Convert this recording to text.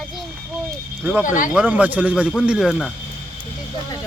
अरे बापरे, वरण भात, छोल्याची भाजी कोण दिली यांना?